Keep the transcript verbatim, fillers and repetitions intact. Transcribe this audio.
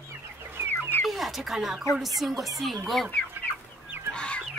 Ate kano ak'olusingosingo.